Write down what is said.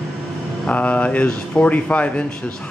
is 45 inches